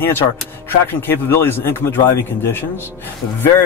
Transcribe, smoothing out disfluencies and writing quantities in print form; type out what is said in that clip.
Enhance our traction capabilities in inclement driving conditions. Very,